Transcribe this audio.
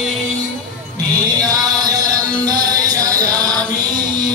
నీరాజనం దర్శయామి.